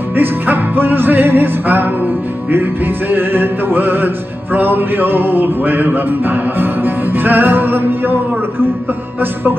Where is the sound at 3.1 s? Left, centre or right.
Right.